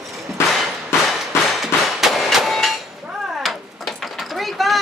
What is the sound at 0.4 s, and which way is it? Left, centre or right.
Whip, left.